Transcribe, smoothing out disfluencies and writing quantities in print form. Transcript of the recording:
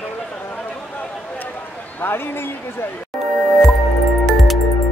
गाड़ी नहीं है कैसे आएगा?